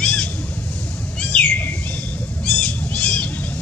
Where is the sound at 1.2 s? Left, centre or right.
Centre.